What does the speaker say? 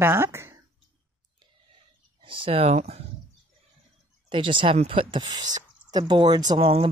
Back. So they just haven't put the boards along the